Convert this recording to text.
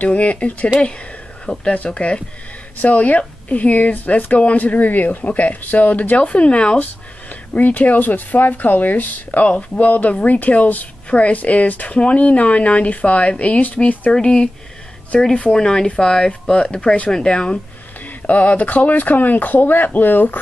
Doing it today. Hope that's okay. So, yep, let's go on to the review. Okay, so the Delphin mouse retails with 5 colors. Oh, well, the retails price is $29.95. It used to be $34.95, but the price went down. The colors come in cobalt blue,